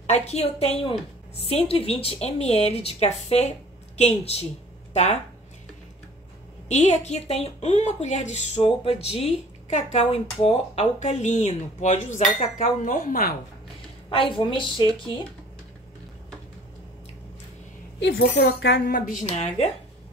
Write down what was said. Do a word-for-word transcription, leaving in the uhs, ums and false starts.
Aqui eu tenho cento e vinte mililitros de café quente, tá? E aqui tem uma colher de sopa de cacau em pó alcalino. Pode usar o cacau normal. Aí vou mexer aqui. E vou colocar numa bisnaga.